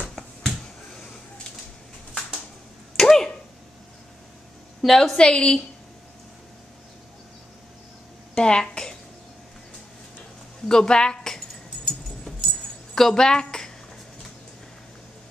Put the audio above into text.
Come here. No, Sadie. Back. Go back. Go back.